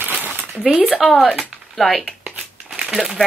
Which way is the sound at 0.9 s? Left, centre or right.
Centre.